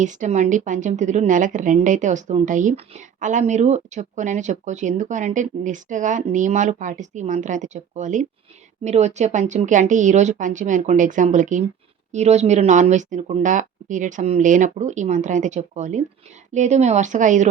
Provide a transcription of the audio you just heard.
ఇష్టం అండి. పంచమి తిథులు నెలకి 2 అయితే వస్తూ ఉంటాయి. అలా మీరు చెప్పుకొనైనా చెప్పుకోవచ్చు. ఎందుకు అనంటే నిష్టగా నియమాలు పాటిస్తూ ఈ మంత్రం అయితే చెప్పుకోవాలి. మీరు వచ్చే పంచమికి అంటే ఈరోజు పంచమి అనుకోండి ఎగ్జాంపుల్కి, ఈరోజు మీరు నాన్ వెజ్ తినకుండా పీరియడ్ సమయం లేనప్పుడు ఈ మంత్రం అయితే చెప్పుకోవాలి. లేదు మేము వరుసగా 5